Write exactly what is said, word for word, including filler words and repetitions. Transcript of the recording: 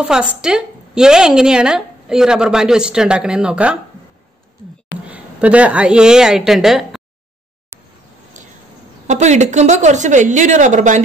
First A എങ്ങനെയാണ് ഈ rubber band വെച്ചിട്ട് ഉണ്ടാക്കണേന്ന് നോക്കാം. അപ്പൊ ഇത് എ ആയിട്ടുണ്ട്. അപ്പൊ എടുക്കുമ്പോ കുറച്ച് വലിയൊരു റബ്ബർ ബാൻഡ്.